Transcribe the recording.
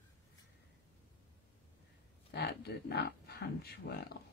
That did not punch well.